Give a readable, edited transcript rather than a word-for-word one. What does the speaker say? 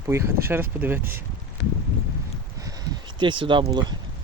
Поїхати ще раз подивитися. Йти сюди було.